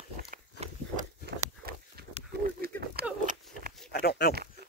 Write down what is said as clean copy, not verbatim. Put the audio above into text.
Where are we gonna go? I don't know.